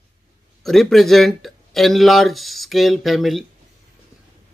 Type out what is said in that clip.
Represent enlarged scale family.